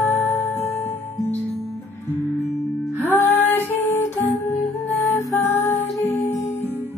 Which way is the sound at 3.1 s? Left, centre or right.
Left.